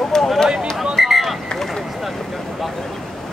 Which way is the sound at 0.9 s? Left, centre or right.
Centre.